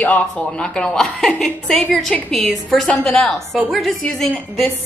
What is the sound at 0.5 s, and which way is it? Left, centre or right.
A woman's voice, centre.